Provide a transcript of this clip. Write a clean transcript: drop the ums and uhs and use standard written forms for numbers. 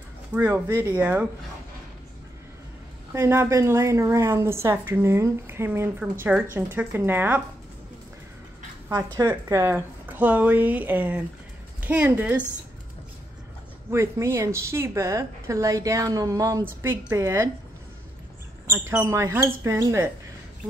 Real video. And I've been laying around this afternoon. Came in from church and took a nap. I took Chloe and Candace with me and Sheba to lay down on Mom's big bed. I told my husband that